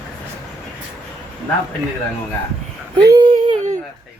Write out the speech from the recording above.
என்ன பண்ணிக்கிறாங்க அவங்க?